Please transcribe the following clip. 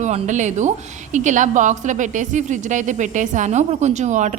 వండలేదు. ఇంక ఇలా బాక్స్లో పెట్టేసి ఫ్రిడ్జ్లో అయితే పెట్టేశాను. ఇప్పుడు కొంచెం వాటర్.